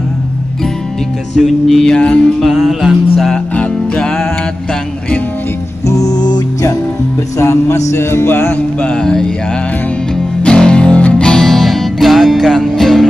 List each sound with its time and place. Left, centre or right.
1.3 s music: centre
1.9 s music: centre
2.4 s music: centre
3.5 s music: centre
5.9 s music: left
7.3 s music: left
9.0 s music: centre
10.4 s music: centre
11.2 s music: centre